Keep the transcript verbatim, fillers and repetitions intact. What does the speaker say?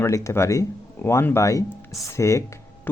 আমরা লিখতে পারি one by sec.